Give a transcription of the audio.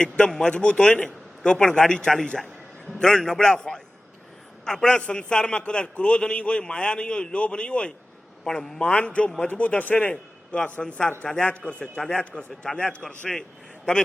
એકદમ મજબૂત હોય ને તો પણ ગાડી ચાલી જાય. ત્રણ નબળા હોય. આપણા સંસારમાં કદાચ ક્રોધ નહીં હોય, માયા નહીં હોય, લોભ નહીં હોય, પણ માન જો મજબૂત હશે ને તો આ સંસાર ચાલ્યા જ કરશે, ચાલ્યા જ કરશે, ચાલ્યા જ કરશે. તમે.